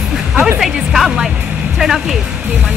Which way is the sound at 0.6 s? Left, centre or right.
Centre.